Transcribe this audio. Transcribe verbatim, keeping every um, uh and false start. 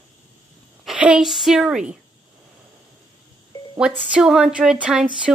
Hey Siri, what's two hundred times two?